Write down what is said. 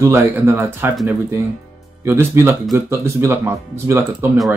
Do like, and then I type and everything. Yo, this be like a good, this would be like my, this would be like a thumbnail right.